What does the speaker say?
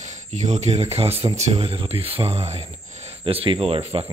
You'll get accustomed to it. It'll be fine. Those people are fucking.